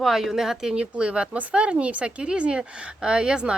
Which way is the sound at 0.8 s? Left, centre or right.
Right.